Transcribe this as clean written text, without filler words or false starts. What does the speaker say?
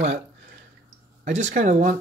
Wet. I just kind of want